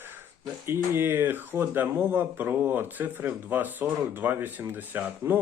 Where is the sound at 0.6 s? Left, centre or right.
Right.